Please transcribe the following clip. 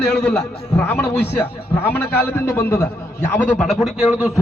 ಹೇಳುದಿಲ್ಲ. ರಾಮನ ಭವಿಷ್ಯ ರಾಮನ ಕಾಲದಿಂದ ಬಂದದ. ಯಾವುದು ಬಡಬುಡಿಕೆ ಹೇಳುದು.